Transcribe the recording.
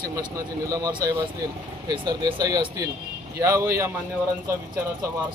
मसनाजी निलमवार साहेब असतील, फेसर देसाई असतील, या व या मान्यवरांचा विचाराचा वारसा.